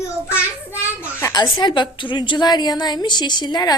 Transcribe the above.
Baksana. Ha, Asel bak, turuncular yanaymış, yeşiller.